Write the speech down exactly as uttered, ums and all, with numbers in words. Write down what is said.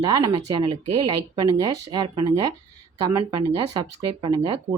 நம்ம சேனலுக்கு லைக் பண்ணுங்கள், ஷேர் பண்ணுங்கள், கமெண்ட் பண்ணுங்கள், சப்ஸ்கிரைப் பண்ணுங்கள்.